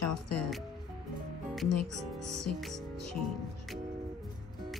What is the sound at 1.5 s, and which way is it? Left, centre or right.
Speech, centre.